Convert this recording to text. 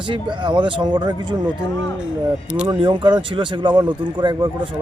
আমাদের সংগঠনের কিছু নতুন পুরনো নিয়মকানুন ছিল, সেগুলো আবার নতুন করে একবার করে সবাই।